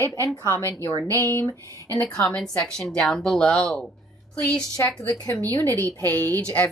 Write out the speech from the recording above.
And comment your name in the comment section down below. Please check the community page.